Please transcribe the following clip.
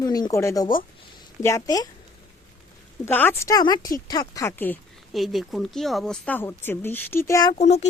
Pruning করে দেবো, যাতে গাছটা আমার ঠিকঠাক থাকে। এই দেখুন কি অবস্থা হচ্ছে, বৃষ্টিতে আর কোনো কিছু।